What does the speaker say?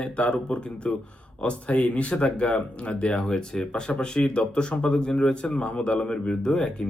তার উপর কিন্তু অস্থায়ী নিষেধাজ্ঞা দেয়া হয়েছে। পাশাপাশি দপ্তর সম্পাদক যিনি রয়েছেন মাহমুদ আলমের বিরুদ্ধেও একই।